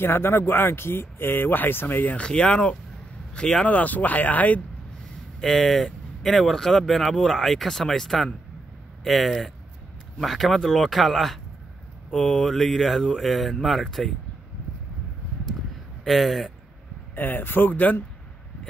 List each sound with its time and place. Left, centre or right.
0.0 s speech: left
2.1 s speech: centre
3.6 s speech: left
5.4 s speech: centre
16.1 s speech: centre
17.1 s speech: left